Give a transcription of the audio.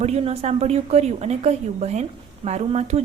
ન સાંભળ્યું કર્યું અને કહ્યું, બહેન, મારું માથું.